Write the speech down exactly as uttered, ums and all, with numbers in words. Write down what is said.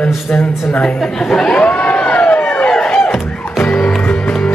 Evanston tonight.